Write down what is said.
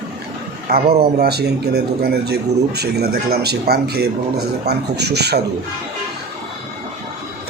আবারও আমরা আশিক আঙ্কেলের দোকানের যে গ্রুপ সেগুলো দেখলাম, সে পান খেয়ে বলতেছে যে পান খুব সুস্বাদু।